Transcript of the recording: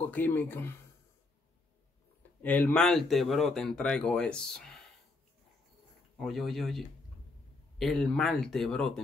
Químico. El martes, bro, te entrego eso. Oye, oye, oye. El martes, bro, te